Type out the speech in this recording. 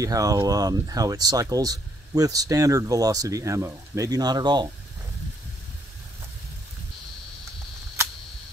How it cycles with standard velocity ammo. Maybe not at all.